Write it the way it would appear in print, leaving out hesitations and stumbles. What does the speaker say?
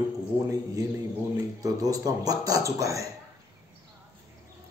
वो नहीं, ये नहीं, वो नहीं। तो दोस्तों वक्त आ चुका है।